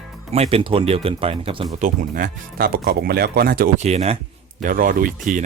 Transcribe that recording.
ไม่เป็นโทนเดียวเกินไปนะครับสำหรับตัวหุ่นนะ ถ้าประกอบออกมาแล้วก็น่าจะโอเคนะ เดี๋ยวรอดูอีกที